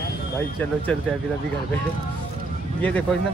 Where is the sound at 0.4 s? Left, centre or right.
Centre.